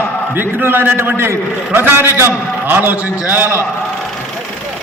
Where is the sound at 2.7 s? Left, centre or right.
Right.